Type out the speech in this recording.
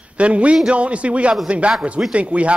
Then we don't, you see, we got the thing backwards. We think we have